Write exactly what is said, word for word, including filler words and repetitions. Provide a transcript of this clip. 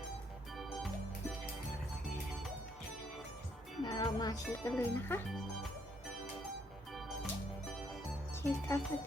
เดี๋ยวเรามาเช็คกันเลยนะคะ เช็คพัส